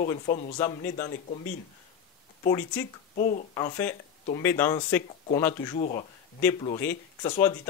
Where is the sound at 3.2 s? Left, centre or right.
Left.